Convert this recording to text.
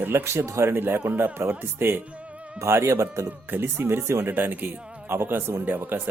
నిర్లక్ష్య ధోరణి లేకుండా ప్రవర్తిస్తే భార్యాభర్తలు కలిసి మెలిసి ఉండటానికి అవకాశం ఉండే అవకాశాలు.